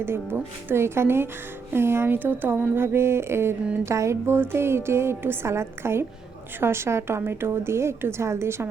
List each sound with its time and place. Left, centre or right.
0.0 s a woman's voice: right